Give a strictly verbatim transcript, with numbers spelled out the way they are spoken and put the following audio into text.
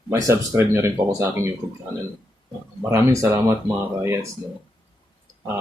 May subscribe nyo rin po ako sa aking YouTube channel. Uh, maraming salamat mga kayats, no?